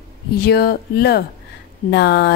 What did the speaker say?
य ल.